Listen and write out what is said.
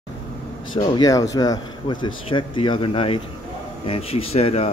So yeah, I was with this chick the other night, and she said